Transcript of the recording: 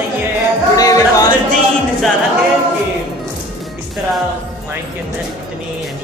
ये बड़ा कुदरती नज़ारा है कि इस तरह माइन के अंदर इतनी।